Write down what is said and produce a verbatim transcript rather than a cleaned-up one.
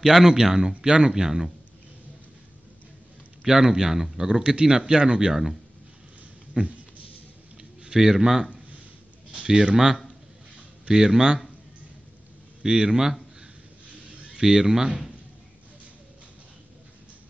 Piano piano, piano piano. Piano piano, la crocchettina piano piano. Mm. Ferma, ferma, ferma, ferma, ferma.